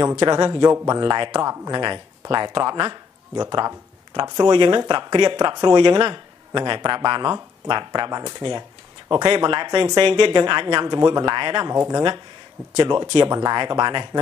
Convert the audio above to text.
ខ្ញុំជ្រើសរើសយកបន្លែត្រប់ហ្នឹងហើយ ផ្លែត្រប់ណា យកត្រប់ ត្រប់ស្រួយយើងហ្នឹង ត្រប់ក្រៀប ត្រប់ស្រួយយើងណា ហ្នឹងហើយ ប្រើបានមក បាទ ប្រើបានដូចគ្នា។ OK បន្លែផ្សេងផ្សេងទៀតយើងអាចញ៉ាំជាមួយបន្លែណា ម្ហូបហ្នឹងជាលក់ជាបន្លែក៏បានដែរ។